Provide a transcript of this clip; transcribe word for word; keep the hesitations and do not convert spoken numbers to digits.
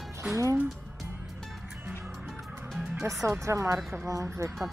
Aqui. Essa outra marca, vamos ver quanto.